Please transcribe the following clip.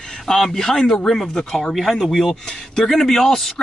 Behind the rim of the car, behind the wheel, they're going to be all scratched.